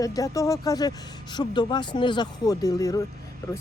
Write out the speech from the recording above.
Для того, каже, щоб до вас не заходили.